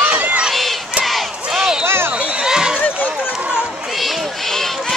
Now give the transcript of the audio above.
Oh, wow.